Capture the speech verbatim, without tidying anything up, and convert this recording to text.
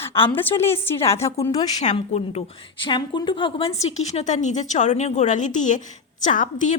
আমরা চলে এসেছি রাধাকুণ্ড আর শ্যামকুণ্ড। শ্যামকুণ্ড ভগবান শ্রীকৃষ্ণ তার নিজের চরণের গোড়ালি দিয়ে চাপ দিয়ে।